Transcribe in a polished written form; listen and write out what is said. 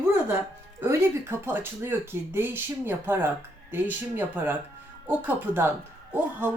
Burada öyle bir kapı açılıyor ki değişim yaparak, değişim yaparak o kapıdan, o